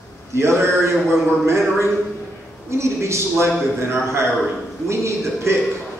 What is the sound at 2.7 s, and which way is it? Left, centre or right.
Speech, right.